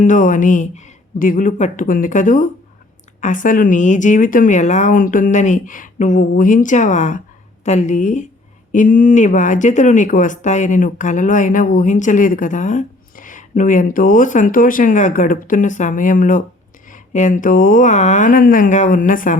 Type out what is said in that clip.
అని దిగులు పట్టుకుంది కదూ. అసలు నీ జీవితం ఎలా ఉంటుందని నువ్వు ఊహించావా తల్లి? ఇన్ని బాధ్యతలు నీకు వస్తాయని నువ్వు కలలో అయినా ఊహించలేదు కదా. నువ్వు ఎంతో సంతోషంగా గడుపుతున్న సమయంలో, ఎంతో ఆనందంగా ఉన్న సమయం.